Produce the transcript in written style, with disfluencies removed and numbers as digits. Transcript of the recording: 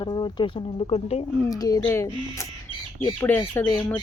వచ్చేసాను. ఎందుకంటే గేదె ఎప్పుడు వేస్తుంది ఏమో.